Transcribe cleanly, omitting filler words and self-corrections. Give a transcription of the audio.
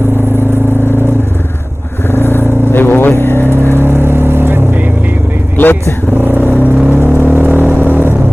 అయ్య బాబోయ్, క్లచ్.